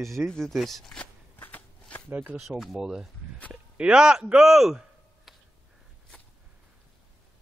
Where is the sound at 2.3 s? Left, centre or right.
Centre.